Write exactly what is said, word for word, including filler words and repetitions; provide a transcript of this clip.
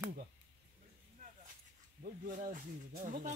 Duka. Mbojuka.